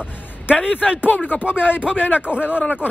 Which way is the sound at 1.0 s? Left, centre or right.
Left.